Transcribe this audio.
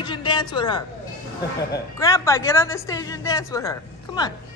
And dance with her. Grandpa, get on the stage and dance with her. Come on.